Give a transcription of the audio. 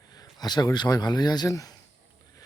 আশা করি সবাই ভালোই আছেন।